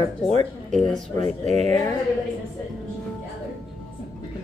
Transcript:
Airport is right there.